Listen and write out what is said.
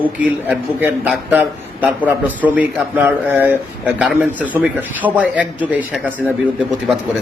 উকিল, advocate, doctor, তারপর আপনার শ্রমিক, আপনার গার্মেন্টসের শ্রমিকরা সবাই একযোগে এই শেখ হাসিনার বিরুদ্ধে প্রতিবাদ করে।